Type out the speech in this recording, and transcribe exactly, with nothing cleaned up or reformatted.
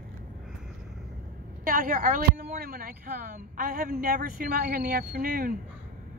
Out here early in the morning when I come. I have never seen them out here in the afternoon.